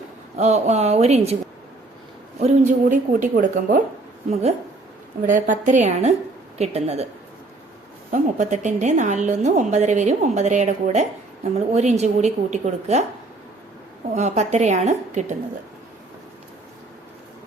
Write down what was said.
1 inch കൂടി കൂട്ടി കൊടുക്കുമ്പോൾ നമുക്ക് ഇവിടെ 10.5 കിട്ടുന്നത്. അപ്പം 38-ന്റെ നാലിലൊന്ന് 9.5 വരും. 9.5യുടെ കൂടെ നമ്മൾ 1 ഇഞ്ച് കൂടി കൂട്ടി കൊടുക്കുക, 10.5 കിട്ടുന്നത്.